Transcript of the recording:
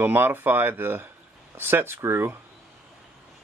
We'll modify the set screw.